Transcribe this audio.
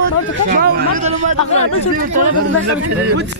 ما.